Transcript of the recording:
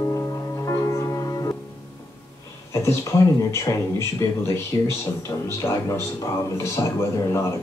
At this point in your training, you should be able to hear symptoms, diagnose the problem, and decide whether or not a